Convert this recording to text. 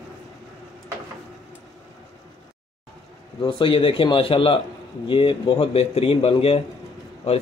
दोस्तों ये देखिए माशाल्लाह ये बहुत बेहतरीन बन गया है और।